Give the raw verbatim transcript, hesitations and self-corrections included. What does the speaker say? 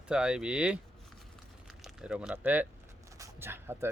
하트 아이비 여러분 앞에, 자, 하트.